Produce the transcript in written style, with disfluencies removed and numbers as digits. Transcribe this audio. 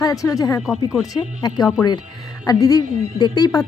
যাচ্ছিলো যে হ্যাঁ কপি করছে একে অপরের। আর দিদি দেখতেই পাচ্ছ।